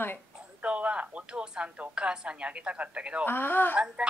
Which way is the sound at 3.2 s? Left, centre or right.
Left.